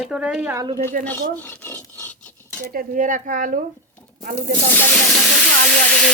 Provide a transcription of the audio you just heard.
ভেতরেই আলু ভেজে নেব। কেটে ধুয়ে রাখা আলু, আলু দিয়ে তরকারি রান্না করবো। আলু আগে।